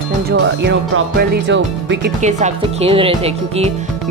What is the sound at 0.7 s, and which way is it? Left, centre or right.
A woman's voice, right.